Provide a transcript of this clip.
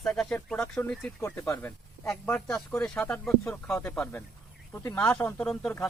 ঘাসের প্রোডাকশন নিশ্চিত করতে পারবেন। একবার চাষ করে 7-8 বছর খাওয়াতে পারবেন। প্রতি মাস অন্তর অন্তর ঘাস।